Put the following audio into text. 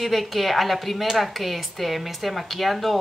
De que a la primera que me esté maquillando.